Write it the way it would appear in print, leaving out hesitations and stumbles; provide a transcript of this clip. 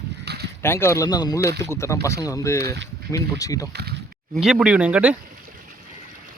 Tank கவர்லேருந்து அந்த முள்ளை எடுத்து குத்துறான். பசங்க வந்து மீன் பிடிச்சிக்கிட்டோம். இங்கேயே பிடிக்கணும் எங்கிட்டு.